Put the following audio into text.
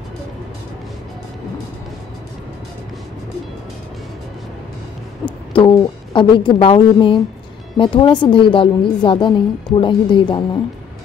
तो अब एक बाउल में मैं थोड़ा सा दही डालूँगी, ज़्यादा नहीं, थोड़ा ही दही डालना है।